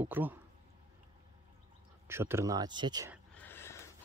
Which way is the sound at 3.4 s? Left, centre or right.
Centre.